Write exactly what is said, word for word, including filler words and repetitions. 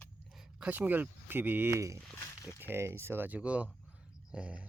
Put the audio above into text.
칼슘 결핍이 이렇게 있어가지고, 예,